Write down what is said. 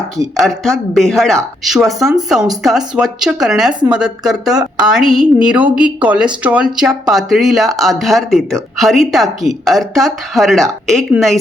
अर्थात बेहडा श्वसन संस्था स्वच्छ करण्यास मदत करतं आणि निरोगी कोलेस्ट्रॉलच्या पातळीला आधार देतं. हरिताकी अर्थात हरडा एक.